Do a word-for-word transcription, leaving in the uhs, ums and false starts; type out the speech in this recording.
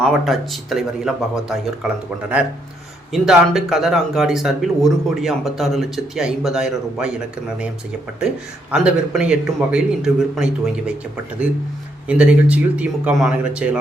மாவட்ட ஆட்சித்தலைவர் இள பகவத் ஆகியோர் கலந்து கொண்டனர். இந்த ஆண்டு கதர் அங்காடி சார்பில் ஒரு கோடியே ஐம்பத்தாறு லட்சத்தி ஐம்பதாயிரம் ரூபாய் இலக்கு நிர்ணயம் செய்யப்பட்டு அந்த விற்பனை எட்டும் வகையில் இன்று விற்பனை துவங்கி வைக்கப்பட்டது. இந்த நிகழ்ச்சியில் திமுக மாநகர செயலாளர்.